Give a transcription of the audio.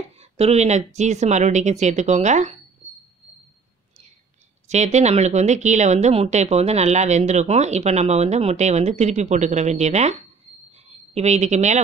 துருவின சீஸ் மறுபடிக்கும் சேர்த்துக்கோங்க. சேர்த்து நம்மளுக்கு வந்து கீழே வந்து முட்டை இப்போ வந்து நல்லா வெந்திருக்கும். இப்போ நம்ம வந்து முட்டையை வந்து திருப்பி போட்டுக்கிற வேண்டியதை. இப்போ இதுக்கு மேலே.